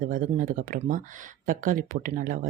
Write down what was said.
அது வதங்கினதுக்கப்புறமா தக்காளி போட்டு நல்லா.